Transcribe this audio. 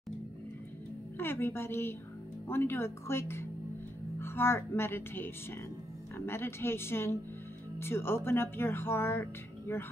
Hi everybody. I want to do a quick heart meditation. A meditation to open up your heart.